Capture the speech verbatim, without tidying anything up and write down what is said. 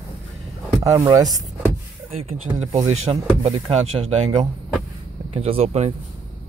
Armrest, you can change the position, but you can't change the angle. You can just open it.